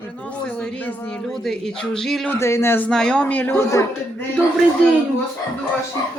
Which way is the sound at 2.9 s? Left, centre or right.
Centre.